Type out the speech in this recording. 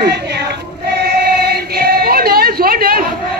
Ọ na-ezu, ọ na-ezu.